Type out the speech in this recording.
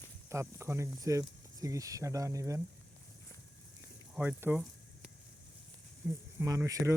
তাৎক্ষণিক যে চিকিৎসাটা নেবেন, হয়তো মানুষেরও।